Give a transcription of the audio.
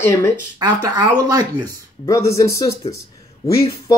Image. After our likeness. Brothers and sisters, we